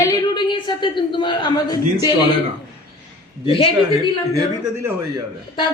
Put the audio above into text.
Daily routine এর সাথে তোমার আমাদের জিন্স চলে না, হেভিতে দিলাম, হেভিতে দিলে হয়ে যাবে।